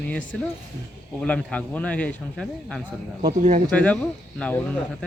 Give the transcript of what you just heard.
নিয়ে এসেছিলো। ও বলে আমি থাকবো না এই সংসারে, আমি চলে যাবো। কতদিন আগে? কোথায় যাবো না অরুণের সাথে।